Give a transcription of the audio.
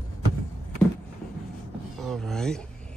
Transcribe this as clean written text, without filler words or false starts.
All right.